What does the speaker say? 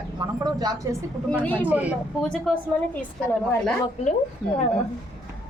మనం కూడా జాబ్ చేసి కుటుంబానికి మంచి ఇవి మొన్న పూజ కోసమని తీసుకున్నాను అరటి మొక్కలా? అరటి మొక్కలు.